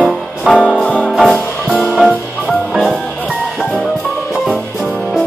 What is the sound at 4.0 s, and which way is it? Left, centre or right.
Music, left.